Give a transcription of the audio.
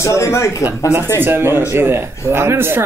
How they make them. And that's the terminology there. I'm going to